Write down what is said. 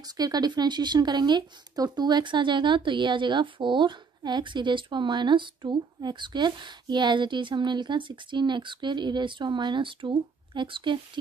Square का differentiation करेंगे तो 2x आ जाएगा, तो ये आ जाएगा 4x e raised power minus 2x square। ये as it is हमने लिखा 16x square e raised power minus 2x square, ठीक।